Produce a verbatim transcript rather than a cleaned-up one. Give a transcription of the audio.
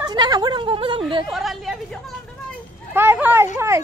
दिना थांबो थांबो मोजां नुदों। फरालिया भिडिअ खालामदों। फै फै फै।